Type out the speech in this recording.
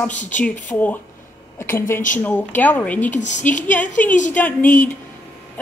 Substitute for a conventional gallery. And you can see, the thing is, you don't need